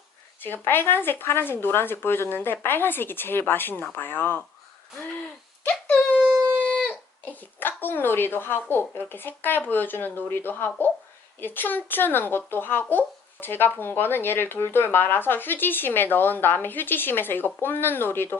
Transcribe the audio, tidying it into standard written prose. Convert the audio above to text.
지금 빨간색, 파란색, 노란색 보여줬는데 빨간색이 제일 맛있나 봐요. 까꿍! 이렇게 까꿍 놀이도 하고 이렇게 색깔 보여주는 놀이도 하고 이제 춤추는 것도 하고, 제가 본 거는 얘를 돌돌 말아서 휴지심에 넣은 다음에 휴지심에서 이거 뽑는 놀이도.